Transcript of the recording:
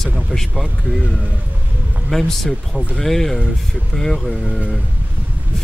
Ça n'empêche pas que même ce progrès fait peur.